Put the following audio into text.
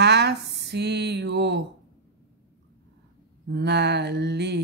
Racionalismo.